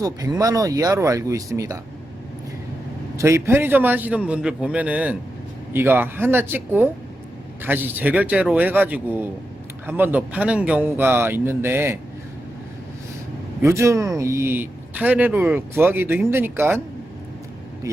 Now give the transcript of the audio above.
100만원 이하로 알고 있습니다. 저희 편의점 하시는 분들 보면은 이거 하나 찍고 다시 재결제로 해가지고 한 번 더 파는 경우가 있는데, 요즘 이 타이레놀 구하기도 힘드니까.